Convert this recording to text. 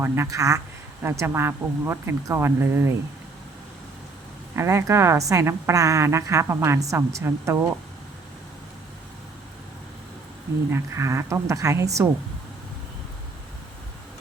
นะคะ เราจะมาปรุงรสกันก่อนเลย อันแรกก็ใส่น้ำปลานะคะ ประมาณ 2 ช้อนโต๊ะ นี่นะคะ ต้มตะไคร้ให้สุก